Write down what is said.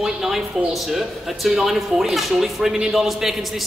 0.94, sir, at 2 9 and 40, and surely $3 million beckons this.